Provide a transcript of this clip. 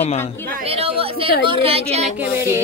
Pero ser borracha. Tiene que ver.